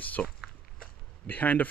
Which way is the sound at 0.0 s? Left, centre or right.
Left.